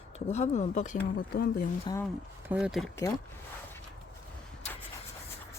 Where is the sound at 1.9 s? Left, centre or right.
Centre.